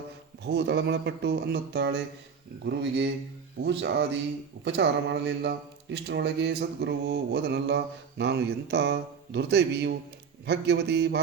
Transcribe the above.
ಬಹು ತಳಮಳಪಟ್ಟು ಅನ್ನುತ್ತಾಳೆ, ಗುರುವಿಗೆ ಪೂಜಾದಿ ಉಪಚಾರ ಮಾಡಲಿಲ್ಲ. ಇಷ್ಟರೊಳಗೆ ಸದ್ಗುರುವು ಓದನಲ್ಲ, ನಾನು ಎಂಥ ದುರ್ದೈವಿಯು. ಭಾಗ್ಯವತಿ.